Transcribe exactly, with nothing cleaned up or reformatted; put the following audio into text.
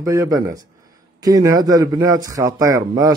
يا بنات. كاين هذا البنات خطير ما.